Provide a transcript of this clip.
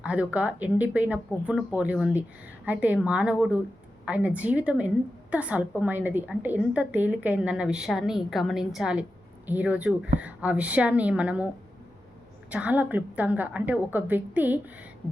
అదొక ఎండిపోయిన పువ్వును పోలి ఉంది. అయితే మానవుడు ఆయన జీవితం ఎంత స్వల్పమైనది, అంటే ఎంత తేలికైందన్న విషయాన్ని గమనించాలి. ఈరోజు ఆ విషయాన్ని మనము చాలా క్లుప్తంగా, అంటే ఒక వ్యక్తి.